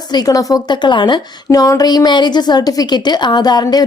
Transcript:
സ്ത്രീ ഗുണഭോക്താക്കളാണ്. Non re marriage certificate, ആധാറിന്റെ.